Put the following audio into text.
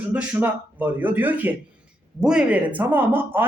Şuna varıyor. Diyor ki bu evlerin tamamı